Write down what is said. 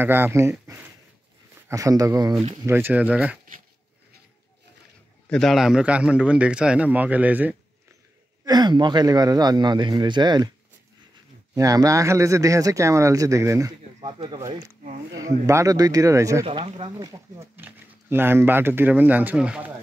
यहाँको आफ्नै आफन्तको रहेछ यो जग्गा। यताबाट हाम्रो काठमाडौँ पनि देख्छ होइन, मकैले गरेर अलि नदेख्ने रहेछ है अहिले। यहाँ हाम्रो आँखाले चाहिँ देखाएको छ, क्यामेराले चाहिँ देख्दैन। बाटो दुईतिर रहेछ। ल हामी बाटोतिर पनि जान्छौँ ल।